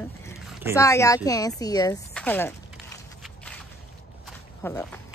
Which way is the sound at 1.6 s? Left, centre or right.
Centre.